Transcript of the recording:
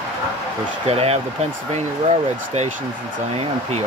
Of course, you gotta have the Pennsylvania Railroad station since I am PR.